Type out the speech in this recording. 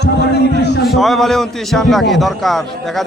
6 বলে 29 রান লাগে দরকার, দেখা।